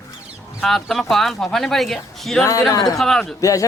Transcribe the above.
હા, તમે કોણ ફોફા નહીં પડી ગયા? શીરો ને બીરો બધું ખવડાવજો. ભેંસો.